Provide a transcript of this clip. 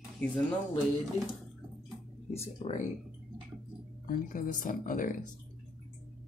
He's in the lid. He's right. Where'd he go this time? Oh, there he is.